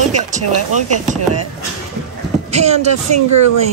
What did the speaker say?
We'll get to it. We'll get to it. Panda fingerling.